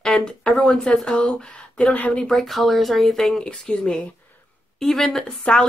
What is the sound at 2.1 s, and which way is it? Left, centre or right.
A woman's voice, centre.